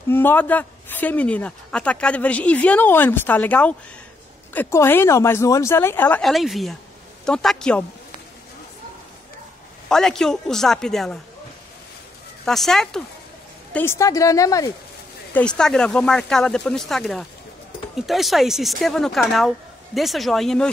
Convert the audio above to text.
Moda feminina. Atacado e varejista. Envia no ônibus, tá legal? Correio não, mas no ônibus ela envia. Então tá aqui, ó. Olha aqui o zap dela. Tá certo? Tem Instagram, né, Mari? Tem Instagram. Vou marcar ela depois no Instagram. Então é isso aí. Se inscreva no canal. Dê seu joinha. Meu